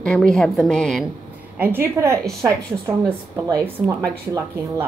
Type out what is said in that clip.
And we have the Man. And Jupiter shapes your strongest beliefs and what makes you lucky in love.